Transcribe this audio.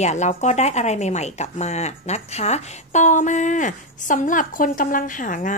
แล้วก็ได้อะไรใหม่ๆกลับมานะคะ ต่อมา สำหรับคนกำลังหางาน